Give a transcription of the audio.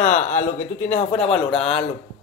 A lo que tú tienes afuera, valorarlo.